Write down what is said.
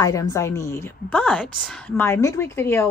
items I need. But my midweek video